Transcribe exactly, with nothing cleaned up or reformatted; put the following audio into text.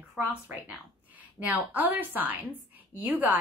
Cross right now. Now, other signs, you guys.